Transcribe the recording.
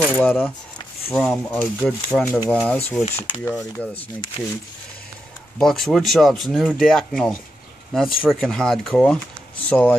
Letter from a good friend of ours, which you already got a sneak peek. Buck's Woodshop's new Daknal. That's freaking hardcore. So I